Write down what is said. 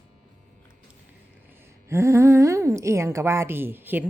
อีหยังก็ว่าดี เห็น